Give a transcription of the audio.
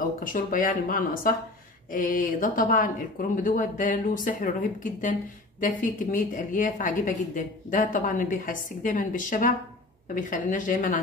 أو كشوربه يعني بمعنى أصح. ده طبعا الكرنب دوت ده له سحر رهيب جدا، ده فيه كمية ألياف عجيبة جدا. ده طبعا بيحسسك دايما بالشبع، ما بيخليناش دايما.